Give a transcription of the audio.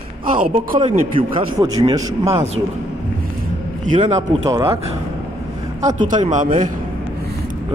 A obok kolejny piłkarz Włodzimierz Mazur. Irena Półtorak. A tutaj mamy